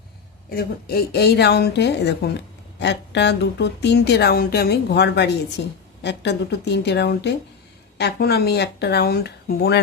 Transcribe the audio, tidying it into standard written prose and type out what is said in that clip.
দেখুন এই রাউন্ডে দেখুন একটা দুটো তিনটে রাউন্ডে আমি ঘর বাড়িয়েছি, একটা দুটো তিনটে রাউন্ডে। এখন আমি একটা রাউন্ড বোনা।